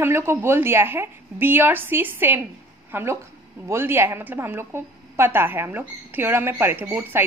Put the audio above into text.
हम लोग को बोल दिया है बी और सी सेम, हम लोग बोल दिया है, मतलब हम लोग को पता है, हम लोग थ्योरम में पढ़े थे,